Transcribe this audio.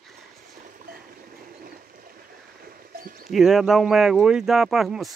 Se quiser dar um mergulho, dá pra